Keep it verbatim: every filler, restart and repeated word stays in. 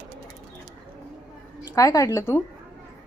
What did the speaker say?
काय काढलं तू?